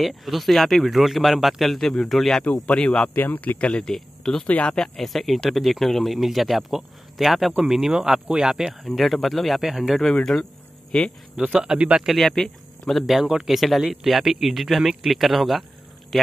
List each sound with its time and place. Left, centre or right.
0.0 s a man's voice: centre
2.6 s speech: left
3.2 s speech: left
3.8 s speech: centre
4.5 s speech: left
4.7 s a man's voice: centre
8.8 s a man's voice: centre
9.6 s speech: centre
10.3 s speech: centre
11.4 s speech: right
12.2 s speech: centre
13.0 s speech: centre
13.5 s a man's voice: centre